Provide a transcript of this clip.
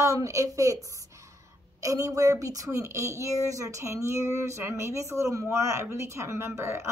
If it's anywhere between 8 years or 10 years, or maybe it's a little more, I really can't remember.